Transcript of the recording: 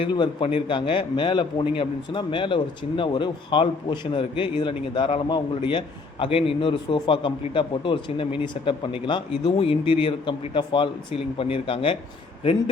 Work பண்ணியிருக்காங்க. மேலே போனீங்க அப்படின்னு சொன்னால் மேலே ஒரு சின்ன ஒரு ஹால் போர்ஷன் இருக்குது. இதில் நீங்கள் தாராளமாக உங்களுடைய அகைன் இன்னொரு சோஃபா கம்ப்ளீட்டாக போட்டு ஒரு சின்ன மினி செட்டப் பண்ணிக்கலாம். இதுவும் இன்டீரியர் கம்ப்ளீட்டாக ஃபால் சீலிங் பண்ணியிருக்காங்க. ரெண்டு.